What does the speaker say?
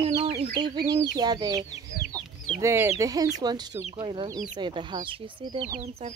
You know, in the evening here, the hens want to go inside the house. You see the hens are